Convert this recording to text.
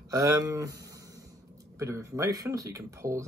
Bit of information, so you can pause